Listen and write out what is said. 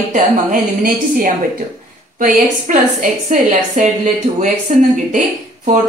Term അങ്ങ് eliminate ചെയ്യാൻ പറ്റും. ഇപ്പൊ X plus X left സൈഡിൽ 2x എന്നും കിട്ടി. 4.